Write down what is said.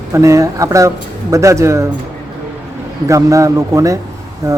અને આપણા બધા જ ગામના લોકોને.